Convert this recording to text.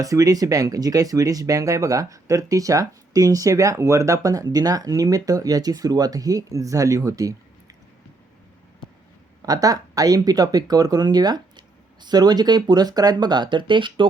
Swedish bank, जी काही Swedish bank आहे बघा, तर तिच्या 300व्या वर्धापन दिनानिमित्त याची सुरुवातही झाली होती. आता IMP topic cover करून घेऊया. सर्व जे काही पुरस्कार आहेत बघा, तर ते.